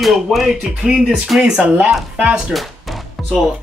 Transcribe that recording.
A way to clean the screens a lot faster. So.